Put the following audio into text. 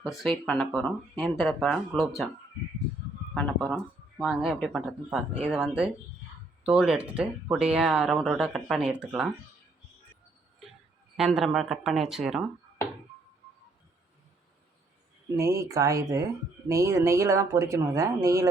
ஒரு ஸ்வீட் பண்ண போகிறோம். நேந்திரப்பழம் குலோப்ஜாம் பண்ண போகிறோம். வாங்க எப்படி பண்ணுறதுன்னு பார்க்கலாம். இதை வந்து தோல் எடுத்துகிட்டு பொடியாக ரவுண்ட் ரவுண்டாக கட் பண்ணி எடுத்துக்கலாம். நேந்திரம்பழம் கட் பண்ணி வச்சுக்கிறோம். நெய் காயுது. நெய்யில் தான் பொரிக்கணும். இதை நெய்யில்.